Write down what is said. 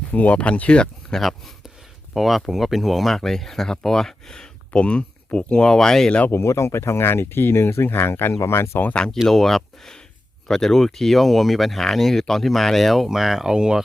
งัวพันเชือกนะครับ เพราะว่าผมก็เป็นห่วงมากเลยนะครับ เพราะว่า ผมปลูกงัวไว้แล้วผมก็ต้องไปทำงานอีกที่หนึ่งซึ่งห่างกันประมาณ 2-3 กิโลครับ ก็จะรู้อีกทีว่างัวมีปัญหานี่คือตอนที่มาแล้วมาเอางัว